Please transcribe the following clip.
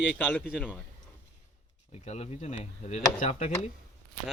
এই কালো পিছনে মার। ওই কালোর পিছনে রেডের চাপটা খেলি।